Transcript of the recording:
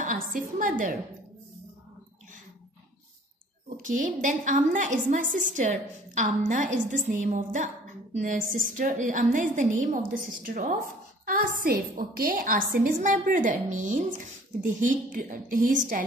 Asif mother. Okay, then Amna is my sister. Amna is the name of the sister. Amna is the name of the sister of Asif. Okay, Asim is my brother. Means he is telling.